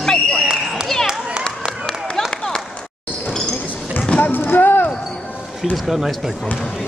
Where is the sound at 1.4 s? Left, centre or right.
Centre.